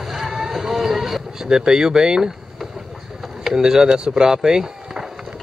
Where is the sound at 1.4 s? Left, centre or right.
Right.